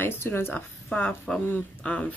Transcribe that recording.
My students are far from